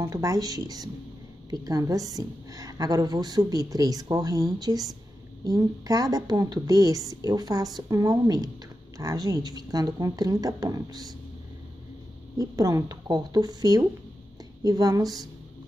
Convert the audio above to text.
Ponto baixíssimo, ficando assim. Agora, eu vou subir 3 correntes e em cada ponto desse, eu faço um aumento, tá, gente? Ficando com 30 pontos. E pronto, corto o fio e vamos.